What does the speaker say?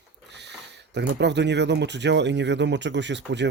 Tak naprawdę nie wiadomo, czy działa i nie wiadomo, czego się spodziewać.